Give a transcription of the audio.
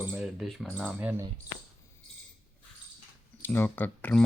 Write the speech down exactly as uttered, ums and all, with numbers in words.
Merit લિસ્ટમાં નામ હે નહીં.